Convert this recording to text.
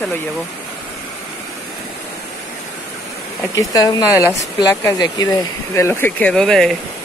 Se lo llevó. Aquí está una de las placas de aquí de lo que quedó de.